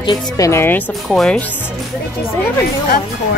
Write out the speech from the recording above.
Fidget spinners, of course. They have a new one.